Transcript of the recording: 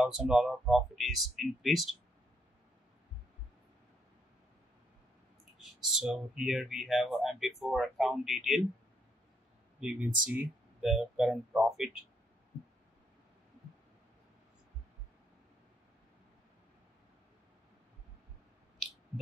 $1,000 profit is increased. So here we have MT4 account detail. We will see the current profit.